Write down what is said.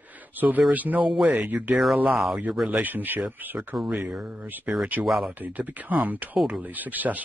So there is no way you dare allow your relationships or career or spirituality to become totally successful.